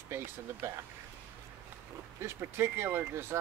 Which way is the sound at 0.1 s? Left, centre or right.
Right.